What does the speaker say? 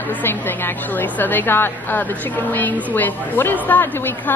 The same thing actually. So they got the chicken wings with, what is that? Do we come?